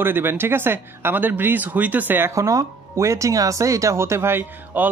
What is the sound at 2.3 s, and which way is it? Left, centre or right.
Speech, right.